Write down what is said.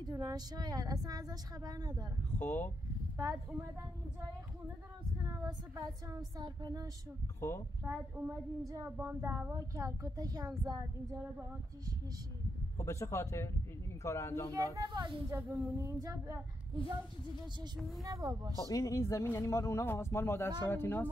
می‌دونن شاید، اصلا ازش خبر ندارم. خب. بعد اومدن اینجا یه خونه درست کنن واسه بچه هم سرپناهشون. خب. بعد اومد اینجا بام دعوا کرد، کتکم زد، اینجا رو با آتیش کشید. خب به چه خاطر این کار انجام داد؟ می‌گه نباید اینجا بمونی، اینجا که جلو چشمی نباید باشه. خب این زمین یعنی مال اوناست، مال مادر شوهرت ایناست؟